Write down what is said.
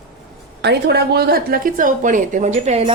आणि थोडा गूळ घातला की चव पण येते, म्हणजे प्यायला.